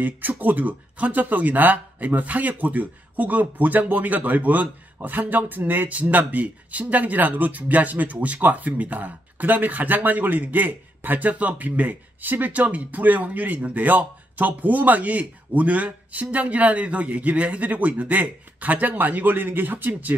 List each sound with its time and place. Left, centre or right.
0.4 s speech: right